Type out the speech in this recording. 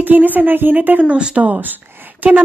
Ξεκίνησε να γίνεται γνωστός και να